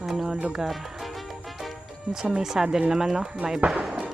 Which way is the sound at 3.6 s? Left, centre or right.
Right.